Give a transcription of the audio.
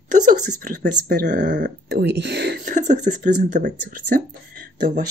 To, co chcę sprezentować córce, to właśnie.